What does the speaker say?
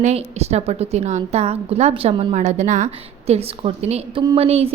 ಇಷ್ಟಪಟ್ಟು ತಿನ್ನೋ ಅಂಥ ಗುಲಾಬ್ ಜಾಮೂನ್ ಮಾಡೋದನ್ನು ತಿಳಿಸ್ಕೊಡ್ತೀನಿ. ತುಂಬಾ ಈಸಿ.